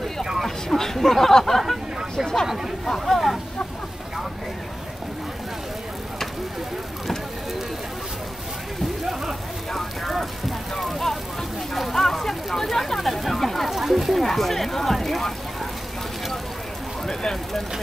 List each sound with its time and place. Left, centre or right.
0.7 s speech: centre
2.4 s speech: centre
3.1 s speech: centre
9.7 s vehicle: centre
10.8 s a sound: centre
13.7 s a sound: centre
14.2 s speech: centre
17.0 s vehicle: centre